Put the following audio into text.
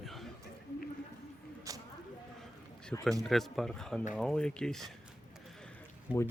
Все, Конгрес парк Ханау якийсь.